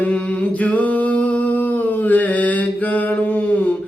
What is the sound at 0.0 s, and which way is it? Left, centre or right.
Singing, left.